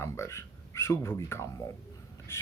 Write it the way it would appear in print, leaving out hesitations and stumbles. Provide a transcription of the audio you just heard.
Number, সুখভোগী কাম্য।